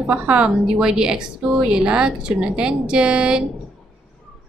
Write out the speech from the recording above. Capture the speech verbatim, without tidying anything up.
Faham dy dx tu ialah kecerunan tangent.